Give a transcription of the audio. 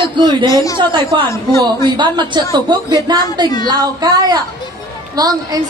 Gửi đến cho tài khoản của Ủy ban Mặt trận Tổ quốc Việt Nam tỉnh Lào Cai ạ. Vâng, em.